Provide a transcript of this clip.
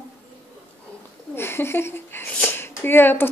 Тэгээ.